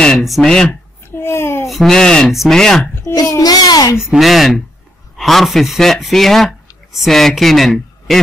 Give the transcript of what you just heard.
اسمها إيه؟ اثنان. اسمها إيه؟ اثنان. اثنان. حرف الثاء فيها ساكنا.